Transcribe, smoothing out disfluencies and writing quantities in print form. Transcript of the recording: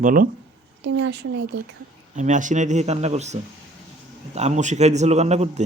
বলো। তুমি আসো নাই দেখা। আমি আসি নাই দেখে কান্না করছো? আম্মু শিখাই দিছিল কান্না করতে?